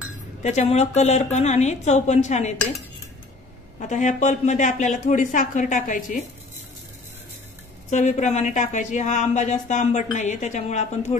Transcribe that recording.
त्याच्यामुळं कलर पण आणि चव पण छान येते. आता ह्या पल्पमध्ये आपल्याला थोडी साखर टाकायची, चवीप्रमाणे टाकायची. हा आंबा जास्त आंबट नाहीये, त्याच्यामुळे आपण थोडी.